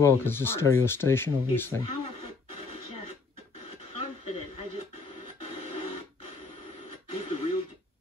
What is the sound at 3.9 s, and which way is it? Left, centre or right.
Television, left.